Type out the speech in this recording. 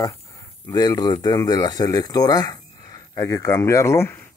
Del retén de la selectora, hay que cambiarlo.